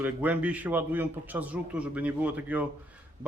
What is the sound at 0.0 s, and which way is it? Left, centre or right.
A man's voice, centre.